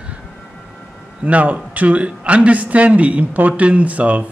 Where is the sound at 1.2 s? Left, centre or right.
Right.